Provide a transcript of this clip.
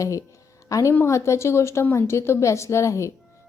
आहे आणि महत्त्वाची गोष्ट म्हणजे तो बॅचलर आहे.